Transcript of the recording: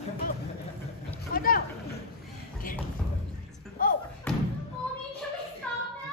Oh no. Oh. Mommy, can we stop now?